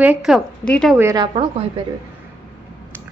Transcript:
Wake up, ଦୁଇଟା ୱେରେ ଆପଣ କହିପାରିବେ।